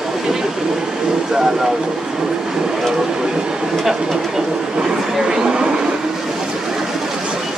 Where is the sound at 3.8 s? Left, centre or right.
Centre.